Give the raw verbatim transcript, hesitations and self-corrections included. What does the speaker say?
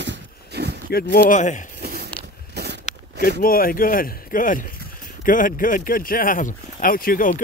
Good boy. Good boy. Good, good, good, good, good job. Out you go.